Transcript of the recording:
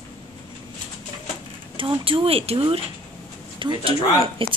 Don't do it, dude. Don't It's a do it. trap. It's